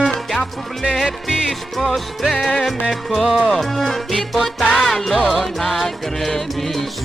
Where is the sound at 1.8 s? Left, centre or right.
Centre.